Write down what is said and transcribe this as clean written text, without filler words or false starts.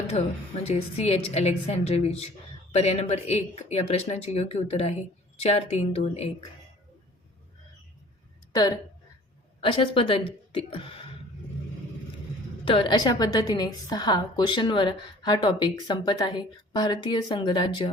म्हणजे CH अलेक्झांड्रेविच. पर्याय number 1 या प्रश्नाचे योग्य उत्तर आहे. 4, 3, 2, 1. तर अशा पद्धतीने सहा क्वेश्चनवर हा टॉपिक संपत आहे. भारतीय संघराज्य.